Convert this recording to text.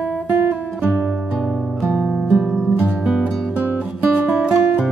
(no speech)